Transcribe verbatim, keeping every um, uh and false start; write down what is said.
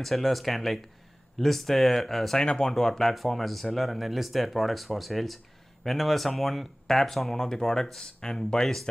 Sellers can like list their uh, sign up onto our platform as a seller and then list their products for sales. Whenever someone taps on one of the products and buys